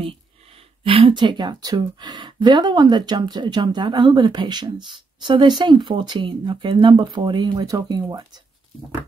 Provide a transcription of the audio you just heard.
Take out two. The other one that jumped out, a little bit of patience. So they're saying 14, okay, number 14, we're talking what?